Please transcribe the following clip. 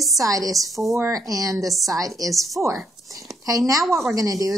This side is 4 and this side is 4. Okay, now what we're going to do